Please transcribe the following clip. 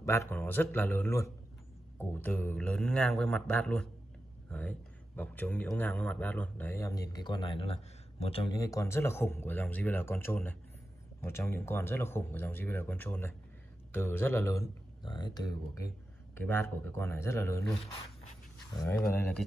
Bát của nó rất là lớn luôn, củ từ lớn ngang với mặt bát luôn. Đấy, bọc chống nhiễu ngang với mặt bát luôn. Đấy, em nhìn cái con này nó là một trong những cái con rất là khủng của dòng JBL Control này, một trong những con rất là khủng của dòng JBL Control này. Từ rất là lớn. Đấy, từ của cái bát của cái con này rất là lớn luôn. Đấy, và đây là cái.